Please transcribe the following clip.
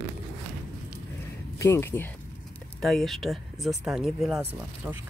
Pięknie. Ta jeszcze zostanie, wylazła troszkę.